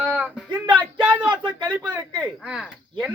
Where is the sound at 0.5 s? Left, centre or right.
Right.